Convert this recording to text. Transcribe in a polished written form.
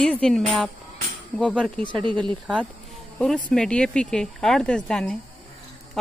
20 दिन में आप गोबर की सड़ी गली खाद और उसमें DAP के 8-10 दाने।